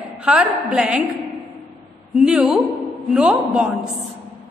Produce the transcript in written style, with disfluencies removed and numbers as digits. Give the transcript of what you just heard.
Her blank knew no bounds.